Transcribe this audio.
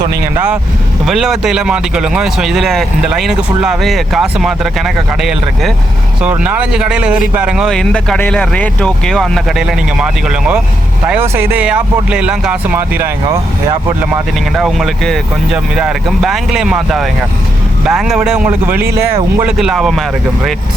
சொன்னீங்கன்னா வெள்ளவத்தையில் மாற்றிக்கொள்ளுங்க. ஸோ இதில் இந்த லைனுக்கு ஃபுல்லாகவே காசு மாற்றுற கணக்கு கடைகள் இருக்குது. ஸோ ஒரு 4-5 கடையில் ஏறி பாருங்க. எந்த கடையில் ரேட் ஓகேயோ அந்த கடையில் நீங்கள் மாற்றிக்கொள்ளுங்க. தயவு செய்து ஏர்போர்ட்ல எல்லாம் காசு மாற்றிடாங்க. ஏர்போர்ட்டில் மாற்றினீங்கன்னா உங்களுக்கு கொஞ்சம் இதாக இருக்கும். பேங்க்லேயே மாற்றாதீங்க. பேங்கை விட உங்களுக்கு வெளியில் உங்களுக்கு லாபமாக இருக்கும் ரேட்.